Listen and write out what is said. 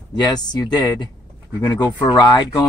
Yes, you did. You're gonna go for a ride going